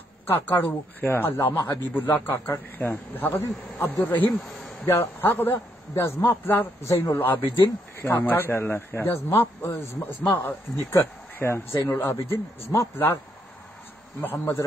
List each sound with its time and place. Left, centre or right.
0.3 s speech: left
4.4 s a sound: centre
4.8 s speech: left
14.2 s speech: left